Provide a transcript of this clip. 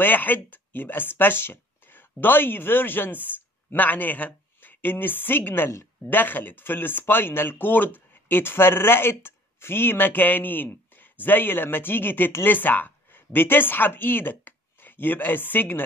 واحد يبقى spatial. Divergence معناها ان ال signal دخلت في ال spinal cord اتفرقت في مكانين، زي لما تيجي تتلسع بتسحب إيدك، يبقى ال signal.